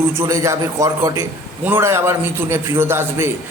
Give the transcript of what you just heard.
চলে যাবে কর্কটে, পুনরায় আবার মিথুনে ফেরত আসবে।